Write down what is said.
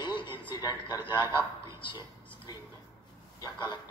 Incident कर जाएगा पीछे स्क्रीन में या कलेक्टर।